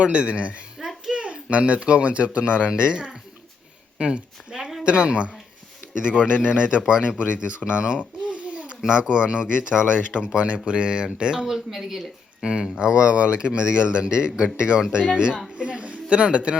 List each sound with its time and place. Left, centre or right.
0.0 s a man's voice: right
0.8 s a sound: centre
1.1 s a man's voice: right
7.8 s babbling: right
8.9 s a man's voice: right
11.4 s a man's voice: centre; by 15.4 s right
15.5 s a sound: right